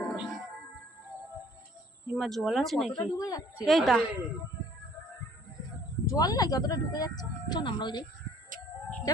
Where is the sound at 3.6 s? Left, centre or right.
Centre.